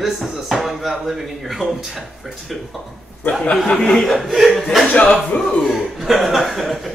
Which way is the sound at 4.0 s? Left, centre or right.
Centre.